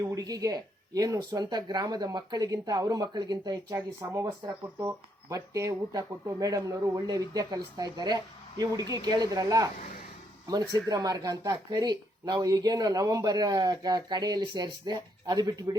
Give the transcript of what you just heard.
ಹುಡುಗಿಗೆ ಏನು ಸ್ವಂತ ಗ್ರಾಮದ ಮಕ್ಕಳಿಗಿಂತ ಅವ್ರ ಮಕ್ಕಳಿಗಿಂತ ಹೆಚ್ಚಾಗಿ ಸಮವಸ್ತ್ರ ಕೊಟ್ಟು, ಬಟ್ಟೆ, ಊಟ ಕೊಟ್ಟು ಮೇಡಮ್ನವರು ಒಳ್ಳೆ ವಿದ್ಯೆ ಕಲಿಸ್ತಾ ಇದ್ದಾರೆ. ಈ ಹುಡುಗಿ ಕೇಳಿದ್ರಲ್ಲ ಮನಸಿದ್ರ ಮಾರ್ಗ ಅಂತ, ಕರಿ ನಾವು ಈಗೇನು ನವೆಂಬರ್ ಕಡೆಯಲ್ಲಿ ಸೇರಿಸಿದೆ, ಅದು ಬಿಟ್ಟು ಬಿಡಿ.